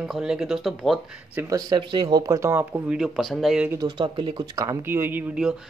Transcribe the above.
खोलने के दोस्तों बहुत सिंपल स्टेप से। होप करता हूँ आपको वीडियो पसंद आई होगी दोस्तों, आपके लिए कुछ काम की होगी वीडियो।